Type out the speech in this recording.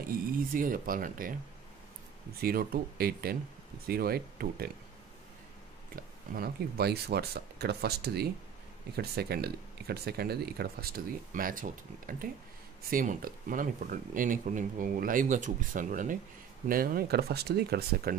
ఈజీగా చెప్పాలంటే 0 2 8 10 0 8 2 10 ఇట్లా మనకి వైస్ వర్స. ఇక్కడ ఫస్ట్ది, ఇక్కడ సెకండ్ది, ఇక్కడ సెకండ్ది, ఇక్కడ ఫస్ట్ది మ్యాచ్ అవుతుంది, అంటే సేమ్ ఉంటుంది. మనం ఇప్పుడు నేను ఇప్పుడు మీకు లైవ్గా చూపిస్తాను చూడండి. నేను ఇక్కడ ఫస్ట్ది, ఇక్కడ సెకండ్.